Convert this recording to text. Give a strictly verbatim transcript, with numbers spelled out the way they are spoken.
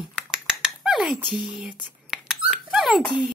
Молодец. Молодец.